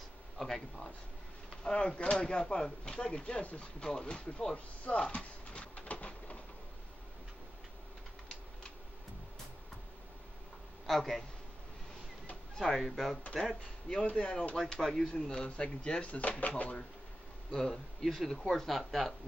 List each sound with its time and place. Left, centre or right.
0.4 s speech: centre
1.6 s speech: centre
5.0 s pigeon: left
10.9 s speech: centre
12.5 s speech: centre
13.6 s speech: centre
14.6 s speech: centre; by 16.7 s left
17.5 s speech: centre